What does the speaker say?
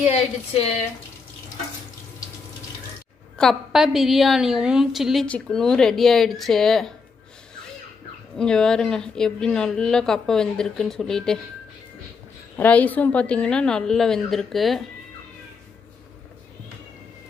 ஆயிடுச்சு. கப்பை பிரியாணியும் சில்லி சிக்கனும் ரெடி ஆயிடுச்சு. இங்கே பாருங்க எப்படி நல்லா கப்பை வெந்திருக்குன்னு சொல்லிட்டு. ரைஸும் பார்த்தீங்கன்னா நல்லா வெந்திருக்கு.